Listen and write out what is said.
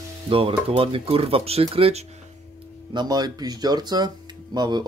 Dobra, to ładnie kurwa przykryć. Na małej piździorce. Mały